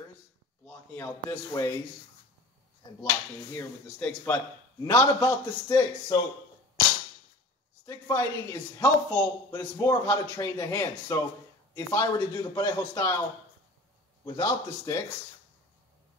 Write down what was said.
Blocking out this ways and blocking here with the sticks, but not about the sticks. So stick fighting is helpful, but it's more of how to train the hands. So if I were to do the Parejo style without the sticks,